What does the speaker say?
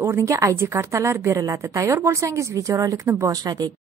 o'rniga ID kartalar beriladi. Tayyor bo'lsangiz, videorolikni boshladik.